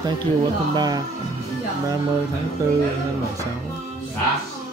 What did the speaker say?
Thank you, welcome back. 30 tháng 4 2016.